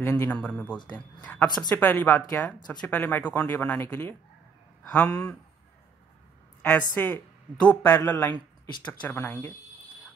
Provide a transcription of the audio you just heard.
लेंदी number में बोलते हैं। अब सबसे पहली बात क्या है, सबसे पहले माइटोकॉन्ड्रिया बनाने के लिए हम ऐसे दो parallel line structure बनाएंगे।